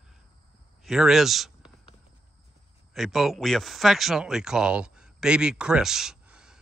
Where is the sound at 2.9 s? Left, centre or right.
Centre.